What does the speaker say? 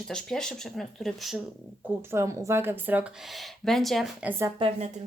Czy też pierwszy przedmiot, który przykuł Twoją uwagę, wzrok, będzie zapewne tym.